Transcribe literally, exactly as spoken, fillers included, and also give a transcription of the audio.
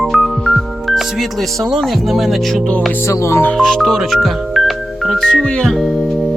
Світлий салон, як на мене, чудовий салон. Шторочка працює.